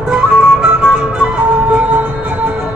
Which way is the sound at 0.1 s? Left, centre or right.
Right.